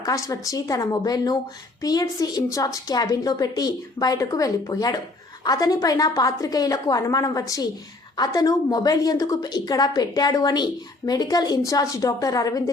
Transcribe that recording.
ప్రకాష్ వచ్చి తన మొబైల్ను పిహెచ్సి ఇన్ఛార్జ్ క్యాబిన్లో పెట్టి బయటకు వెళ్లిపోయాడు. అతనిపైన పాత్రికేయులకు అనుమానం వచ్చి అతను మొబైల్ ఎందుకు ఇక్కడ పెట్టాడు అని medical incharge doctor Arvind.